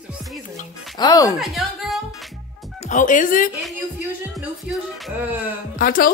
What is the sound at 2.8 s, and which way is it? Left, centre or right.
Speech, left.